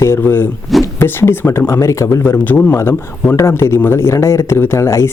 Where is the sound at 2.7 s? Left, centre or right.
Left.